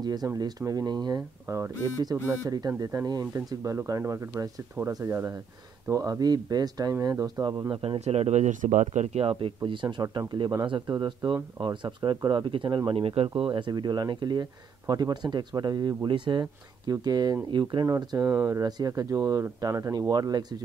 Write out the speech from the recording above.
GSM list में भी नहीं है और FD से उतना अच्छा रिटर्न देता नहीं है। Intrinsic value current market price से थोड़ा सा ज़्यादा है। तो अभी बेस्ट टाइम है दोस्तों, आप अपना फाइनेंशियल एडवाइजर से बात करके आप एक position short term के लिए बना सकते हो दोस्तों। और सब्सक्राइब करो अभी के channel money maker को ऐसे वीडियो लाने के लिए। 40% एक्सपर्ट अभी भी बुलिश है, क्योंकि यूक्रेन और रशिया का जो टाना टानी war like.